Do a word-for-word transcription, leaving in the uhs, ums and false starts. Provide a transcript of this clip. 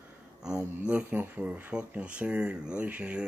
I'm looking for a fucking serious relationship.